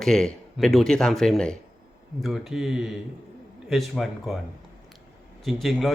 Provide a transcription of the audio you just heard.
เค ไปดูที่ time frame ไหน ดูที่ H1 ก่อน จริงๆแล้ว